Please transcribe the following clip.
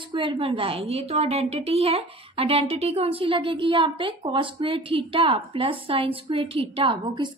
Square बन रहा है। ये तो आइडेंटिटी है। आइडेंटिटी कौन सी लगेगी यहाँ पे? Cos square theta plus sine square theta, वो किस